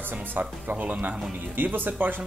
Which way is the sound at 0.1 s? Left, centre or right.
Right.